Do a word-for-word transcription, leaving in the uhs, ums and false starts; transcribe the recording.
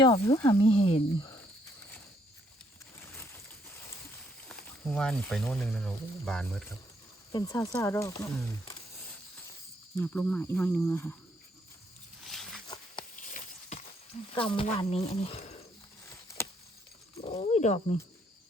จอบอยู่ค่ะมีเห็น เมื่อวานนี่ไปโน่นหนึ่งนะเราบานเมิดครับ เป็นซ่าๆดอกเนาะ อืม หยับลงมาอีกหน่อยนึงอะค่ะเก่าเมื่อวานนี้อันนี้ โอ้ยดอกนี่